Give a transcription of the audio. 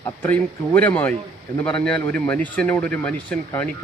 അത്രയും ക്രൂരമായി എന്ന് പറഞ്ഞാൽ ഒരു മനുഷ്യനോടൊരു മനുഷ്യൻ കാണിക്കാൻ.